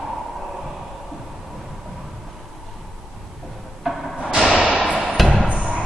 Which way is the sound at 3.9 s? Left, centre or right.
Centre.